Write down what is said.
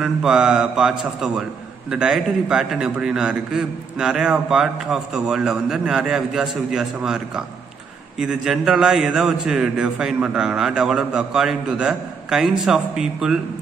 Parts of the world. இந்த dietary pattern எப்படின்னா இருக்குது, நிறையா part of the வேர்ல்டில் வந்து நிறையா வித்தியாச வித்தியாசமாக இருக்கான். இது ஜென்ரலாக எதை வச்சு டிஃபைன் பண்ணுறாங்கன்னா, developed according to the kinds of people.